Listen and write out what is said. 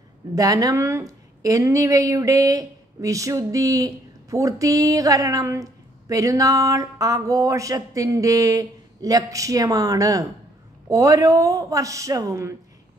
ധനം എന്നിവയുടെ വിശുദ്ധി പൂർത്തീകരണം പെരുന്നാൾ ആഘോഷത്തിന്റെ ലക്ഷ്യമാണ്. ഓരോ വർഷവും.